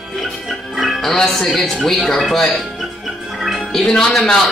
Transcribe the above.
Unless it gets weaker, but even on the